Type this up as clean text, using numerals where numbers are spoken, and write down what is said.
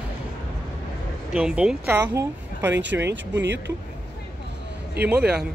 É um bom carro, aparentemente bonito e moderno.